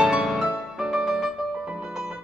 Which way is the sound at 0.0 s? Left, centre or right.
Centre.